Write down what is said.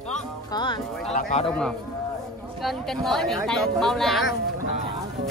Có anh. Là có đúng không? Kênh mới thì tay bao la luôn.